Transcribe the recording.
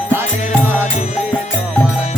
আগের বাহাদুরি তোমার।